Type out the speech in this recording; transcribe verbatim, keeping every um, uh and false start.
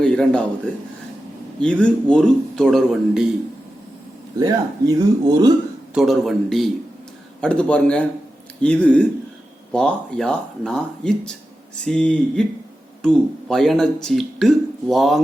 இரண்டாவது, இது ஒரு தொடர்வண்டி இல்லையா? இது ஒரு தொடர்வண்டி. அடுத்து பாருங்க, இது ப யா ந இச் C it to பயணச்சீட்டு. வாங்க.